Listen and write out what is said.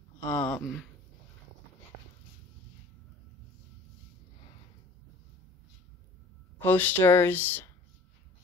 Posters.